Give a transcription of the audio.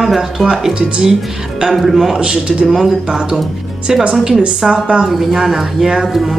Vers toi et te dit humblement, je te demande pardon. Ces personnes qui ne savent pas revenir en arrière, demander.